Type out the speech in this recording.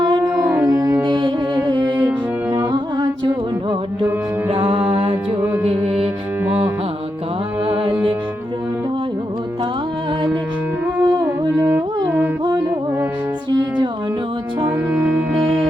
আনন্দে নাচো নট রাজ হে মহাকাল প্রলয় তাল ভোলো ভোলো সৃজন ছন্দে।